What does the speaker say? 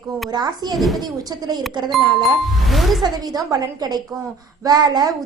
ராசி அதிபதி உச்சத்துல இருக்கிறதுனால 100% பலன் கிடைக்கும். வேலை,